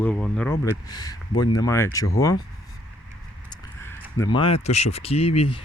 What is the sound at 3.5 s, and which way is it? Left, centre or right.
Speech, centre.